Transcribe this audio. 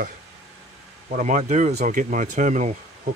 What I might do is I'll get my terminal hooked